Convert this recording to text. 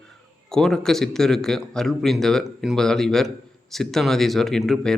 கோரக்க சித்தருக்கு அருள் புரிந்தவர் என்பதால் இவர் சித்தநாதேஸ்வரர் என்று பெயர்.